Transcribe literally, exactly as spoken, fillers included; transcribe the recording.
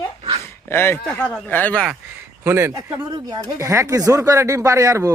এই এই বা শুনেন, একটা মুরগি আর হ্যাঁ কি জোর করে ডিম পারে আরবো।